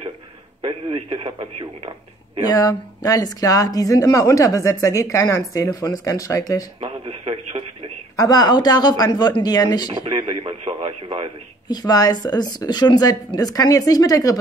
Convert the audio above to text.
Bitte, wenden Sie sich deshalb ans Jugendamt. Ja, alles klar. Die sind immer unterbesetzt, da geht keiner ans Telefon, ist ganz schrecklich. Machen Sie es vielleicht schriftlich. Aber auch darauf antworten die ja nicht. Das ist ein Problem, da jemanden zu erreichen, weiß ich. Ich weiß, es schon seit, es kann jetzt nicht mit der Grippe